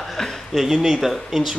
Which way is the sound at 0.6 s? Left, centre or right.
Centre.